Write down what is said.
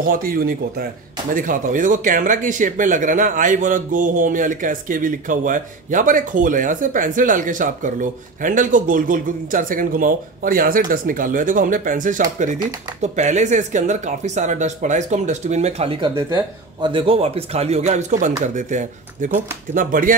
बहुत ही यूनिक होता है। मैं दिखाता हूँ, ये देखो कैमरा की शेप में लग रहा है ना, I wanna go home यहाँ लिखा है, SKV लिखा हुआ है। यहाँ पर एक होल है, यहाँ से पेंसिल डाल के शार्प कर लो, हैंडल को गोल गोल 4 सेकंड घुमाओ और यहाँ से डस्ट निकाल लो। देखो हमने पेंसिल शार्प करी थी तो पहले से इसके अंदर काफी सारा डस्ट पड़ा है, इसको हम डस्टबिन में खाली कर देते हैं और देखो वापस खाली हो गया। अब इसको बंद कर देते हैं। देखो कितना बढ़िया।